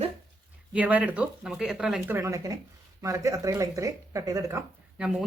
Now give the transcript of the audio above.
Gear wire എടുത്തു. നമുക്ക് എത്ര ലെങ്ത് വേണോ നെക്കിന് മാലക്ക് അത്രയും ലെങ്ത്തിൽ കട്ട് ചെയ്തെടുക്കാം. ഞാൻ 3